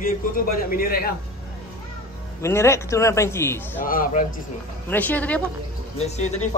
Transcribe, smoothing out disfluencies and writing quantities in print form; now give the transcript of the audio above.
Ekor tu banyak mini Rex lah. Mini Rex keturunan Perancis. Ha, Perancis ni. Malaysia tadi apa? Malaysia tadi.